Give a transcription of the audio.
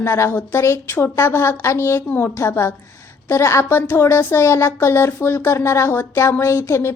आहोत. तर एक छोटा भाग आणि एक मोठा भाग. तर आपण थोडंसं याला कलरफुल करणार आहोत, त्यामुळे इथे मी